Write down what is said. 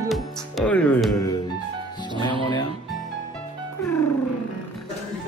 哎呦呦呦，小亮小亮。